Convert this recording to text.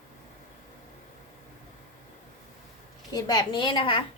ขีดแบบนี้นะคะ